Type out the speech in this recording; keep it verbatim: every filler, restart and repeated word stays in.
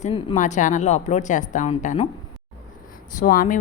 మా ఛానల్లో అప్లోడ్ చేస్తూ ఉంటాను. స్వామి.